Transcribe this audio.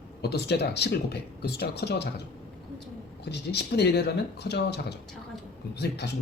어떤 숫자에다 10을 곱해. 그 숫자가 커져, 작아져? 커져. 커지지? 10분의 1배라면 커져, 작아져? 작아져. 그럼 선생님 다시.